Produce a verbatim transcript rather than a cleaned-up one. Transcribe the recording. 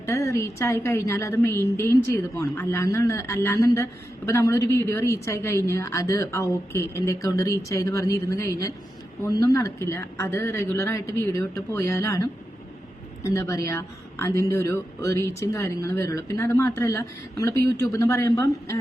Reach ആയി കഴിഞ്ഞാൽ അത് മെയിൻറ്റെയിൻ ചെയ്ത് പോകണം. അല്ലാന്നുള്ള അല്ലാന്നുണ്ട് ഇപ്പൊ നമ്മളൊരു വീഡിയോ റീച്ച് ആയി കഴിഞ്ഞ് അത് ഓക്കെ, എന്റെ അക്കൗണ്ട് റീച്ച് ആയി എന്ന് പറഞ്ഞിരുന്ന് കഴിഞ്ഞാൽ ഒന്നും നടക്കില്ല. അത് റെഗുലറായിട്ട് വീഡിയോ ഇട്ട് പോയാലാണ് എന്താ പറയുക, അതിന്റെ ഒരു റീച്ചും കാര്യങ്ങളും വരുള്ളൂ. പിന്നെ അത് മാത്രമല്ല, നമ്മളിപ്പോൾ യൂട്യൂബ് എന്ന് പറയുമ്പം.